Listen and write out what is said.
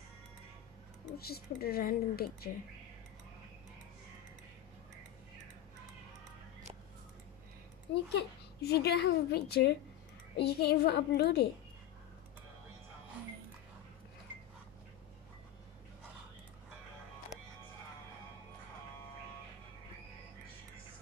Let's just put a random picture. You can, if you don't have a picture, you can even upload it.